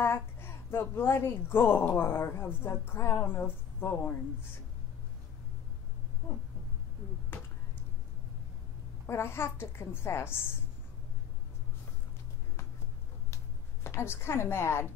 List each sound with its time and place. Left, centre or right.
0.0 s a woman's voice: left
9.0 s a woman's voice: left
13.8 s a woman's voice: left